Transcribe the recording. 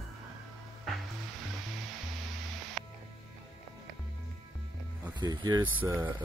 Okay, here's a